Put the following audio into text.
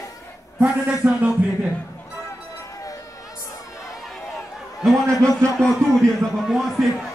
Find the next song, don't play it. The one that just dropped about 2 days ago, I want to see.